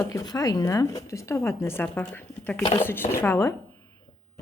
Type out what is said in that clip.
Takie fajne, to jest to ładny zapach, taki dosyć trwały.